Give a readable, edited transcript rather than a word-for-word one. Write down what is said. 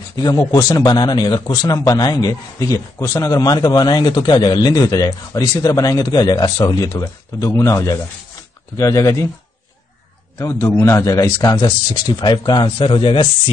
देखिए हमको क्वेश्चन बनाना नहीं, अगर क्वेश्चन हम बनाएंगे, देखिए क्वेश्चन अगर मान कर बनाएंगे तो क्या हो जाएगा, लेंथ होता जाएगा, और इसी तरह बनाएंगे तो क्या हो जाएगा, सहूलियत होगा, तो दोगुना हो जाएगा। तो क्या हो जाएगा जी, तो दोगुना हो जाएगा। इसका आंसर 65 का आंसर हो जाएगा सी।